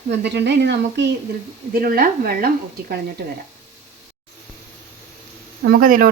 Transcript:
വെന്തിട്ടുണ്ട്. ഇനി നമുക്ക് ഇതിലുള്ള വെള്ളം ഊറ്റിക്കളഞ്ഞിട്ട് വരാം. നമുക്കതിലോട്ട്.